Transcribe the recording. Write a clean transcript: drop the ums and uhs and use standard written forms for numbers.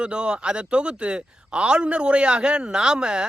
அதை தொகுத்து ஆளுநர் உரையாக நாம